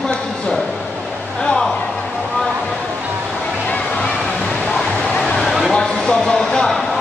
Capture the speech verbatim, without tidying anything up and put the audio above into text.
Question, sir? You watch these subs all the time.